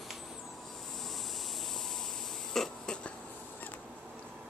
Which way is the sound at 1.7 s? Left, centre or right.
Centre.